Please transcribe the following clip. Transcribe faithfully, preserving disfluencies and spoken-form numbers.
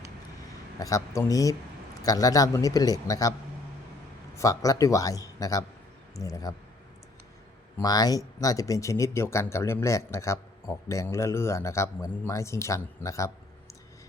นะครับ ตรงนี้กันระด้ามตรงนี้เป็นเหล็กนะครับ ฝักรัดด้วยหวายนะครับนี่นะครับ ไม้น่าจะเป็นชนิดเดียวกันกับเล่มแรกนะครับ ออกแดงเรื่อๆนะครับ เหมือนไม้ชิงชันนะครับ